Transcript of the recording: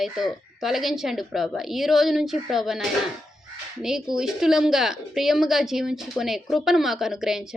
తొలగించండి ప్రభా. ఈ రోజు నుంచి ప్రభా నాయన నీకు ఇష్టలంగా ప్రియముగా జీవించుకునే కృపను మాకు అనుగ్రహించండి.